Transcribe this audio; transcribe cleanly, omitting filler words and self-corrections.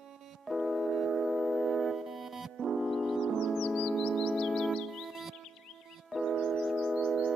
(no speech)